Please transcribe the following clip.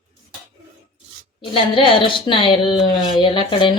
ಇಲ್ಲಾಂದರೆ ಅರಶಿನ ಎಲ್ಲ ಕಡೆಯೂ.